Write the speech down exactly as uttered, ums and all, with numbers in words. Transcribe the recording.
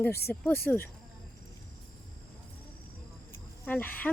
ধরছে প্রচুর। আলহাম।